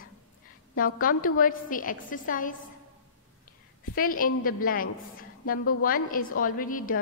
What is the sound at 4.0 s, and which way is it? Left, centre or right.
A woman's voice, left.